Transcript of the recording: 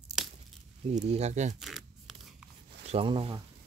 ดีดีครับเนี่ย สองหน่อ